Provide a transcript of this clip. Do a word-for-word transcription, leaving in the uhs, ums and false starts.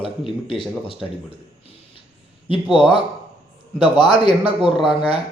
வழக்கு லிமிட்டேஷனில் ஃபஸ்ட் அடிபடுது. இப்போது இந்த வாதி என்ன கோர்றாங்க?